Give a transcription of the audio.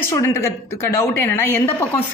ஸ்டூடெண்ட்டுக்கு டவுட் என்னன்னா, எந்த பக்கம்